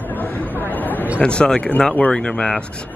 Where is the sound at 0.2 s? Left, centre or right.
Left.